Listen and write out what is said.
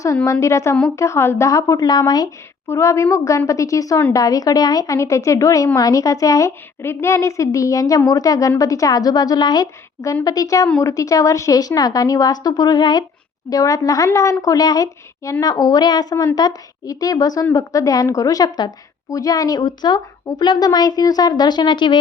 असून मंदिराचा मुख्य हॉल 10 फूट लांब आहे. पूर्वाभिमुख गणपतीची सोंड डावीकडे आहे आणि त्याचे डोळे माणिकाचे आहे. रिद्धी आणि सिद्धी यांच्या मूर्त्या गणपतीच्या आजूबाजूला आहेत. गणपतीच्या मूर्तीच्या वर शेषनाग आणि वास्तुपुरुष आहेत. देवळात लहान लहान खोल्या आहेत, यांना ओवऱ्या असं म्हणतात. इथे बसून भक्त ध्यान करू शकतात. पूजा आणि उत्सव. उपलब्ध माहितीनुसार दर्शनाची वेळ.